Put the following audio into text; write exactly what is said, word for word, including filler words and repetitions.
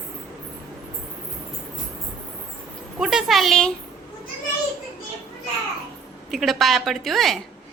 कुठं चालली? तिकडं पाया पडते होय.